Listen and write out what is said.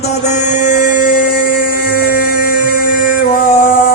Dewa.